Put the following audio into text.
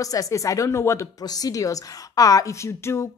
Process is. I don't know what the procedures are if you do.